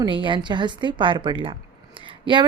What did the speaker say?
यांच्या हस्ते पार पडला. यावेळी.